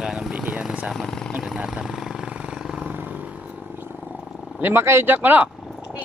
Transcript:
Ng bihian ng saman. Ang ganatan. Lima kayo, Jack, ano?